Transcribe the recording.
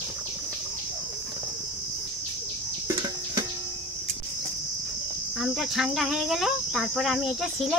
আমটা ঠান্ডা হয়ে গেলে তারপরে আমি এটা শিলে।